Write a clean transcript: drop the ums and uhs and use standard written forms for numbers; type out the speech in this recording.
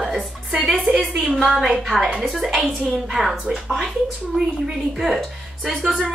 So this is the Mermaid palette, and this was £18, which I think is really, really good. So it's got some